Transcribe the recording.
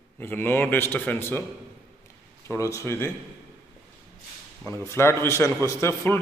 మీకు no disturbance చూడవచ్చు. ఇది మనకు ఫ్లాట్ విషయానికి వస్తే ఫుల్.